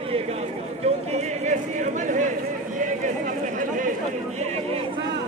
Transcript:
क्योंकि ये एक ऐसी अमल है, ये एक ऐसा पहल है, ये एक ऐसा।